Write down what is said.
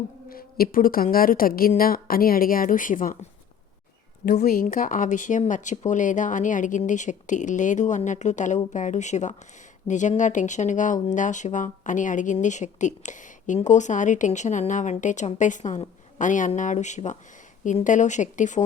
ఇప్పుడు కంగారు తగ్గిందా? అని అడిగాడు శివ. నువ్వు ఇంకా ఆ విషయం మర్చిపోలేదా? అని అడిగింది శక్తి. లేదు అన్నట్లు తల ఊపాడు శివ. నిజంగా టెన్షన్ గా ఉందా శివా? అని అడిగింది శక్తి. ఇంకోసారి టెన్షన్ అన్నావంటే చంపేస్తాను అని అన్నాడు శివ. ఇంతలో శక్తి ఫోన్.